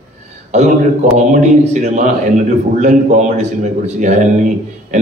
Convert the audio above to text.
അതുകൊണ്ടൊരു comedy cinema എന്നൊരു full and comedy സിനിമയെക്കുറിച്ച് ഞാൻ ഇനി.